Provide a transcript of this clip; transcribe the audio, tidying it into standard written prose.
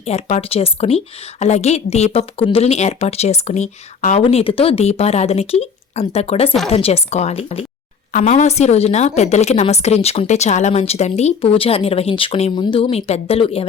ఏర్పాటు చేసుకుని, అలాగే దీపపు కుందుల్ని ఏర్పాటు చేసుకుని ఆవు నేతితో దీపారాధనకి అంతా కూడా సిద్ధం చేసుకోవాలి. అమావాస్య రోజున పెద్దలకి నమస్కరించుకుంటే చాలా మంచిదండి. పూజ నిర్వహించుకునే ముందు మీ పెద్దలు